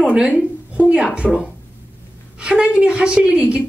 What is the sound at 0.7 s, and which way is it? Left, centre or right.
Speech, centre.